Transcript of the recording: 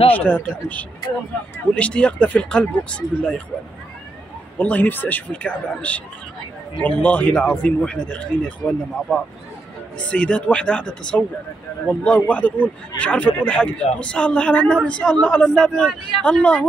مشتاق يا عم الشيخ، والاشتياق ده في القلب اقسم بالله يا اخوان. والله نفسي أشوف الكعبة يا عم الشيخ، والله العظيم. وإحنا داخلين يا اخواننا مع بعض، السيدات واحدة قاعدة تصور، والله واحدة تقول مش عارفه تقول حاجة، تقول صلى على النبي، صلى على النبي، الله.